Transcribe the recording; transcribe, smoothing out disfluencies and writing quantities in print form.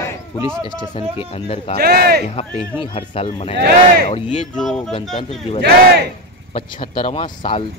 Police station के अंदर का, यहाँ पे ही हर साल मनाया जाता है। और ये जो गणतंत्र दिवस है 75वां साल।